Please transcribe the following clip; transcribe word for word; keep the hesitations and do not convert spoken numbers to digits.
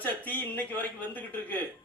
தீ இன்னைக்கு வரைக்கும் வந்துகிட்டு இருக்கு.